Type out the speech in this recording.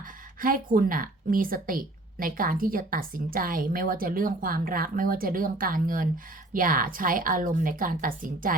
ให้คุณน่ะมีสติในการที่จะตัดสินใจ ไม่ว่าจะเรื่องความรัก ไม่ว่าจะเรื่องการเงิน อย่าใช้อารมณ์ในการตัดสินใจ